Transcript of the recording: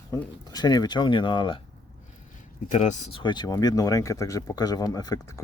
To się nie wyciągnie, no ale. I teraz słuchajcie, mam jedną rękę, także pokażę Wam efekt.